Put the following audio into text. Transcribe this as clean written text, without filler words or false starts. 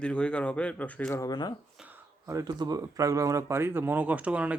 দীর্ঘইকার হবে, রস্বইকার হবে না। আর একটু তো প্রায়গুলো আমরা পারি। তো মনোকষ্ট বানানে।